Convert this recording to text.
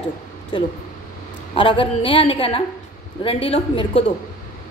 चलो, और अगर नहीं आने का ना रंडी लोग, मेरे को दो.